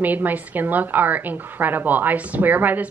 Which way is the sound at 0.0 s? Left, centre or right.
Right.